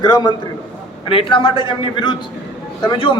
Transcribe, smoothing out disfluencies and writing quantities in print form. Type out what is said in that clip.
ગૃહમંત્રીનો. અને એટલા માટે જ એમની વિરુદ્ધ તમે જુઓ.